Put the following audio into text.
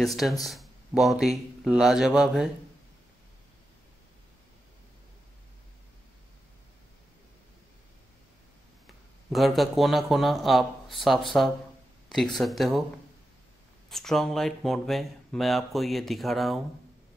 Distance बहुत ही लाजवाब है। घर का कोना कोना आप साफ साफ देख सकते हो। Strong light mode में मैं आपको ये दिखा रहा हूँ।